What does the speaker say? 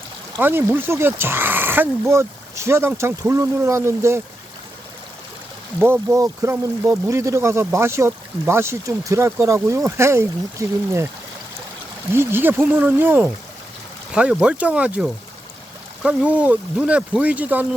아니 물속에 짠 뭐 주야장창 돌로 눌러놨는데 그러면 뭐 물이 들어가서 맛이 좀 덜할 거라고요? 헤이, 웃기고 있네. 이게 보면은요, 봐요, 멀쩡하죠. 그럼 요 눈에 보이지도 않는.